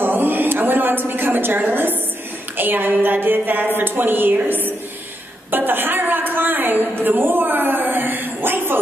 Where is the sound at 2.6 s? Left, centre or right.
Right.